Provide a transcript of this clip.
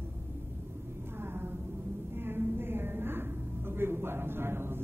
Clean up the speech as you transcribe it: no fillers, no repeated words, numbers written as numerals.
And they are not. Agree with what? I'm sorry, I don't.